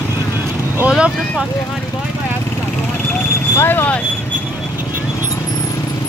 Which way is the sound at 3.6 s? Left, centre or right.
Left.